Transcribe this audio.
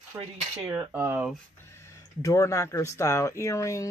Pretty pair of Doorknocker style earrings.